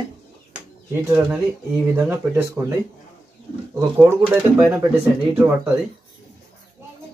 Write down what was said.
Heater అనేది ఈ విధంగా పెట్టేసుకోండి. ఒక కోడిగుడ్డు అయితే పైన పెట్టేసేయండి, హీటర్ పడుతుంది.